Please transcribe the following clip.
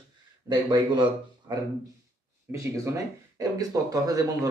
দেখবা এগুলো আর বেশি কিছু নেই। এরকম কিছু তথ্য আছে, যেমন ধরো।